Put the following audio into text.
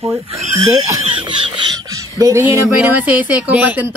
Di. Di nyo na pwede masisi kung ba't.